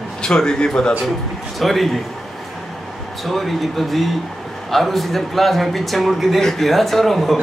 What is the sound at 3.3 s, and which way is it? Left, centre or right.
A man's voice, centre.